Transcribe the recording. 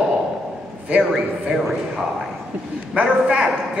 Very, very high. Matter of fact,